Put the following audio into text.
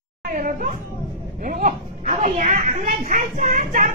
हेर त। अब यहाँ हामीलाई थाहा छ।